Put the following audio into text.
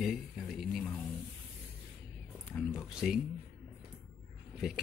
Oke, kali ini mau unboxing.